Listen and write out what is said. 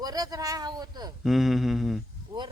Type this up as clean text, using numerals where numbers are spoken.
वरच राहा हवं होतं. हम्म, हम्म, हम्म, हम्म. वर.